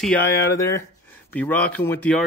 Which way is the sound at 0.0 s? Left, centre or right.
Centre.